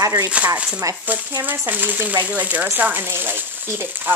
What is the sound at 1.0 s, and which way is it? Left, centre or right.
Speech, right.